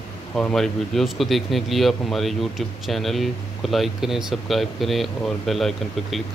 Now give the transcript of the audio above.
और हमारी वीडियोस को देखने के लिए आप हमारे यूट्यूब चैनल को लाइक करें, सब्सक्राइब करें और बेल आइकन पर क्लिक।